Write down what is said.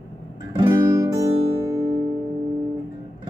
(no speech)